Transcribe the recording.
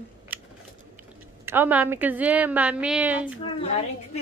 Oh, mommy, kızım, mommy.